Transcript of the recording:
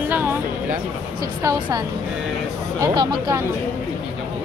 Lang oh. Ilan? 6,000. Eto, magkano?